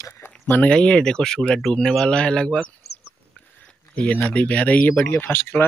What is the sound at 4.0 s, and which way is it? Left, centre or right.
Speech, left.